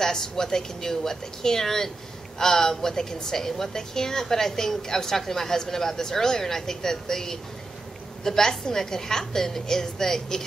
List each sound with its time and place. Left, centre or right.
0.0 s a woman's voice: centre